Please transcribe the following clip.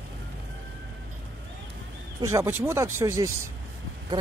Слушай, а почему так все здесь?